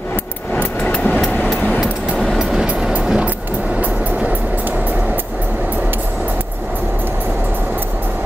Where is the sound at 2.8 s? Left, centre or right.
Centre.